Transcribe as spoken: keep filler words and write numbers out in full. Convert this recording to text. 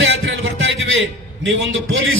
ಯಾತ್ರೆಯಲ್ಲಿ ಬರ್ತಾ ಇದ್ದೀವಿ. ನೀವೊಂದು ಪೊಲೀಸ್.